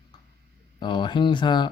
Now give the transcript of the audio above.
행사.